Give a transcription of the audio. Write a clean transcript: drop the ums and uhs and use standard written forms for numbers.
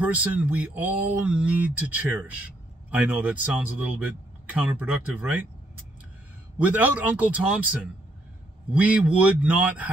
Person we all need to cherish. I know that sounds a little bit counterproductive, right? Without Uncle Thompson, we would not